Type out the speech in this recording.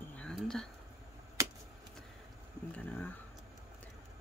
And I'm gonna